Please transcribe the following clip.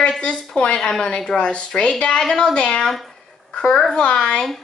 At this point, I'm going to draw a straight diagonal down, curved line.